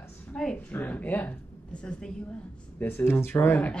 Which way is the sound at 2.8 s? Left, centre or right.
Left.